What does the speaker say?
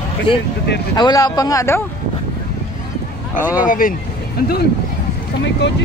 Ay, wala pa nga daw. Oo. Papa Bin? Andun. Sa may kotse.